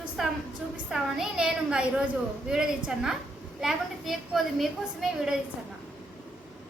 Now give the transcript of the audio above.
చూపిస్తామని నేను ఇంకా ఈరోజు వీడియో తీచ్చన్నా, లేకుంటే తీయకపోదు, మీకోసమే వీడియో తీచ్చన్నా.